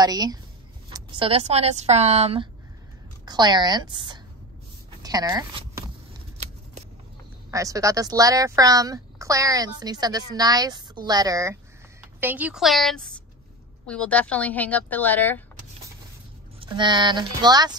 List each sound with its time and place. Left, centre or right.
0.0 s a woman's voice: centre
5.0 s a sound: centre
7.5 s a woman's voice: centre
16.5 s a woman's voice: centre